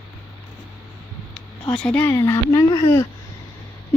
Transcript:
พอใช้ได้เลยนะครับ นั่นก็คือ